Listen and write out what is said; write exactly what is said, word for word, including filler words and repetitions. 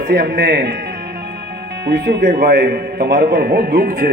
પછી એમને પૂછ્યું કે ભાઈ, તમારા પર શું દુઃખ છે?